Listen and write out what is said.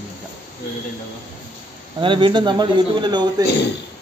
അങ്ങനെ വീണ്ടും നമ്മൾ യൂട്യൂബിന്റെ ലോകത്തേക്ക്.